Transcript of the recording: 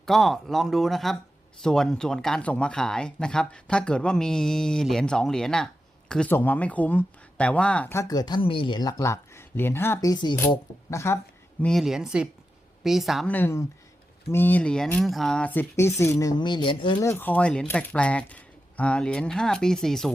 ก็ลองดูนะครับ ส่วนการส่งมาขายนะครับ ถ้าเกิดว่ามีเหรียญ2เหรียญน่ะคือส่งมาไม่คุ้ม แต่ว่าถ้าเกิดท่านมีเหรียญหลักๆ เหรียญ5ปี 46 นะครับ มีเหรียญ10 ปี 31 มีเหรียญ10 ปี 41 มีเหรียญ error coin เหรียญแปลกๆเหรียญ5ปี